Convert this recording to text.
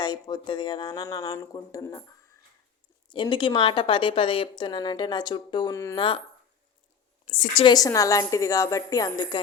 అయిపోతుంది కదా అని నేను అనుకుంటున్నా. ఎందుకు ఈ మాట పదే పదే చెప్తున్నానంటే నా చుట్టూ ఉన్న సిచ్యువేషన్ అలాంటిది కాబట్టి అందుకని.